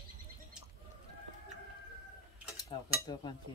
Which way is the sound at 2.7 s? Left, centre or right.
Centre.